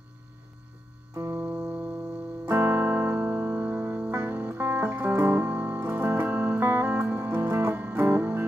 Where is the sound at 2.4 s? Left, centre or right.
Right.